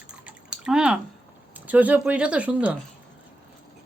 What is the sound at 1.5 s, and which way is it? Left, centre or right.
Speech, centre.